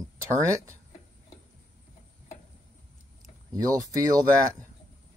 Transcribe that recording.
Turn it. You'll feel that.